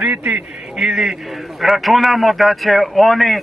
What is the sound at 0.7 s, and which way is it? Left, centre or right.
A man's voice, centre.